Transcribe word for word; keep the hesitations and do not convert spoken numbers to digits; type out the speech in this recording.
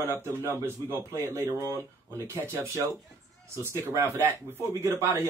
Run up them numbers. We're gonna play it later on on the Catch Up Show. So stick around for that. Before we get up out of here.